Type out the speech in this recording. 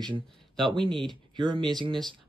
That we need your amazingness.